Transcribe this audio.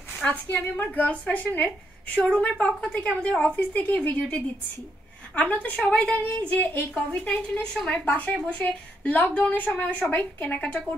আজকে আমি আমার গার্লস ফ্যাশনের শোরুমের পক্ষ থেকে আমাদের অফিস থেকে এই ভিডিওটি দিচ্ছি। আমরা তো সবাই জানি যে এই কোভিড-19-এর সময় বাসায় বসে লকডাউনের সময় সবাই কেনাকাটা।